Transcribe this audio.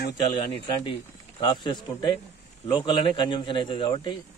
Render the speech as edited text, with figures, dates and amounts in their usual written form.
ముత్యాలు కానీ ఇట్లాంటి క్రాప్స్ చేసుకుంటే లోకల్లోనే కన్జంప్షన్ అవుతుంది కాబట్టి.